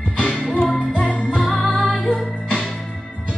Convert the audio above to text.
Walk that mile.